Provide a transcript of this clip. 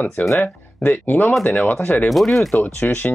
んですよね。で、今までね、私はレボリュートを中心